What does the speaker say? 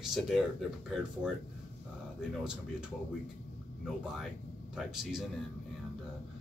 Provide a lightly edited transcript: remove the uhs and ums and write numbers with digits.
I said, they're prepared for it. They know it's going to be a 12-week no-bye type season, and